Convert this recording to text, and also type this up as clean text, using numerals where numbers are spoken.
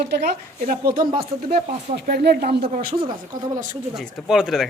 টাকা। এটা প্রথম বাচ্চা দেবে, 5 মাস প্রেগনেন্ট, দাম দর করার সুযোগ আছে, কথা বলার সুযোগ আছে। তো পরবর্তীতে।